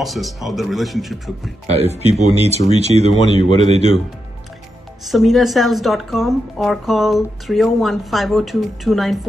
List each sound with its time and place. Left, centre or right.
0.0 s speech: centre
1.7 s speech: right
3.2 s speech: centre
5.0 s speech: centre